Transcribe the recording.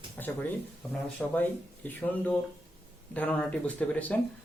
আশা করি আপনারা সবাই এই সুন্দর ধারণাটি বুঝতে পেরেছেন।